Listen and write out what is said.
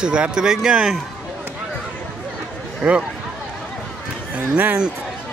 This is after the game. Yep. Ain't nothing.